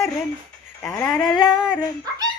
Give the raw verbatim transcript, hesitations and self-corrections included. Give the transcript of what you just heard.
Tararalaran.